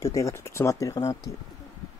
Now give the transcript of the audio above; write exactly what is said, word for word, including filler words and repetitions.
予定がちょっと詰まってるかなっていう。